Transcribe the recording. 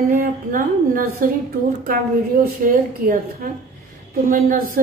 मैंने अपना nursery tour का वीडियो शेयर किया था, तो मैं नर्सरी।